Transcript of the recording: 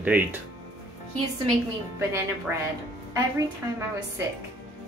Date. He used to make me banana bread every time I was sick.